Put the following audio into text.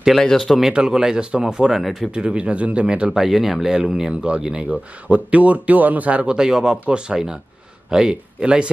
त्यसलाई जस्तो मेटलको लागि जस्तो म 450 रुपिसमा जुन त्यो मेटल पाइयो नि हामीले एलुमिनियमको अघि नैको हो, त्यो अनुसारको त यो अब अफकोर्स छैन है। यसलाई।